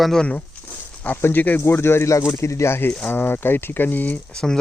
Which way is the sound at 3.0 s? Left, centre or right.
Left.